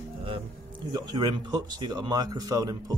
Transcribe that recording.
You've got your inputs, you've got a microphone input